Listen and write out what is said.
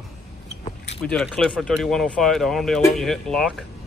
We did a Clifford 3105, the Armdale alarm, you hit lock.